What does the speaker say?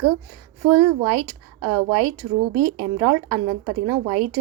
Full white, white ruby, emerald and வந்து பார்த்திங்கன்னா white.